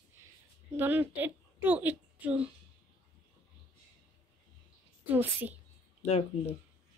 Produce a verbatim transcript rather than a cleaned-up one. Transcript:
দোলনাটা একটু একটু তুলছি। দাও এখন দাও।